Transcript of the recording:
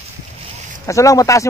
Kaso lang mataas.